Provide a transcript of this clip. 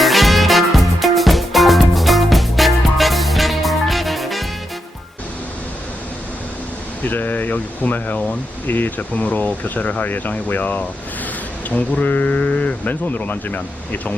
이제 여기 구매해온 이 제품으로 교체를 할 예정이고요. 전구를 맨손으로 만지면 이